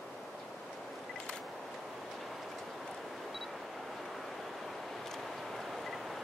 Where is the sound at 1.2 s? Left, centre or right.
Centre.